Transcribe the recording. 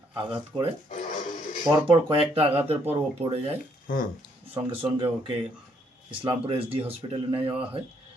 আঘাত করে। পরপর কয়েকটা আঘাতের পর ও পড়ে যায়। সঙ্গে সঙ্গে ওকে ইসলামপুর এসডি হসপিটালে নিয়ে যাওয়া হয়।